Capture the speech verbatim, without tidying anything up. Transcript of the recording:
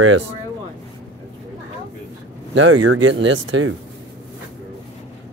Chris. four oh one. No, you're getting this too.